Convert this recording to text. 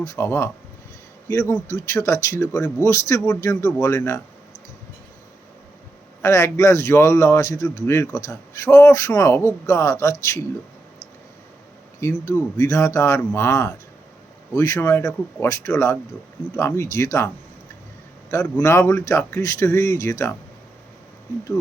স্বভাব, কীরকম তুচ্ছ তাচ্ছিল্য করে, বসতে পর্যন্ত বলে না। আর এক গ্লাস জল দেওয়া সে তো দূরের কথা, সব সময় অবজ্ঞা তাচ্ছিল্য। কিন্তু বিধাতার মার, ওই সময় এটা খুব কষ্ট লাগতো, কিন্তু আমি যেতাম, তার গুণাবলীতে আকৃষ্ট হয়েই যেতাম। কিন্তু।